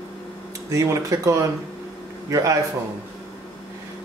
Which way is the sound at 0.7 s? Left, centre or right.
Right.